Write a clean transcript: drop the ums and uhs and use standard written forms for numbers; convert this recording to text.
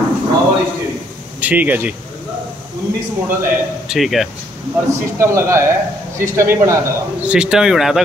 Power steering. ठीक है जी। 19 model है। ठीक है। और सिस्टम लगा है, सिस्टम ही बना था। सिस्टम ही बनाया था।